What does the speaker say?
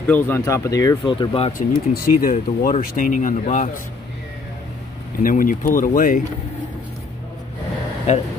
Spills on top of the air filter box, and you can see the water staining on the box. And then when you pull it away, that